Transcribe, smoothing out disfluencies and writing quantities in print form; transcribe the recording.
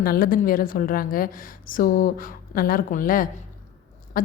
நல்லதுன்னு வேறு சொல்கிறாங்க. ஸோ நல்லாயிருக்கும்ல.